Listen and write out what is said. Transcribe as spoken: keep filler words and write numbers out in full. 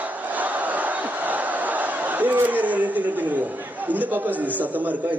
இருங்க, இருங்க, இருங்க, நிறுத்துங்க, நிறுத்துங்க, இருங்க. இந்த பக்கம் சத்தமா இருக்கா?